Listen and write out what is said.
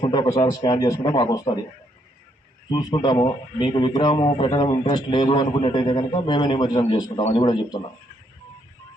ఒకసారి స్కాన్ చేసుకుంటే మాకు వస్తుంది, చూసుకుంటాము. మీకు విగ్రహము పెట్టడం ఇంట్రెస్ట్ లేదు అనుకున్నట్టయితే కనుక మేమే నిమజ్జనం చేసుకుంటాం, అది కూడా చెప్తున్నాం.